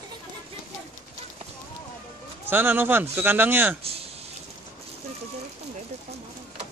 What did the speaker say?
Sana Novan, ke kandangnya.